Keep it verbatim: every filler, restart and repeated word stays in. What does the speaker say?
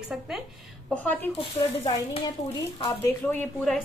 सकते हैं, बहुत ही खूबसूरत डिजाइनिंग है पूरी, आप देख लो ये पूरा।